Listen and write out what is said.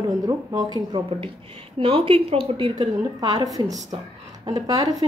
வந்துடும் knocking property. Knocking property இருக்கிறது வந்து பாரஃபின்ஸ் தான். அந்த பாரஃபின்.